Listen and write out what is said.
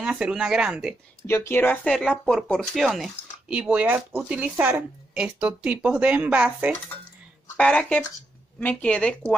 Hacer una grande. Yo quiero hacerla por porciones y voy a utilizar estos tipos de envases para que me quede.